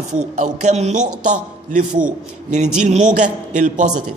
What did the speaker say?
لفوق أو كام نقطة لفوق، لأن دي الموجه ال positive.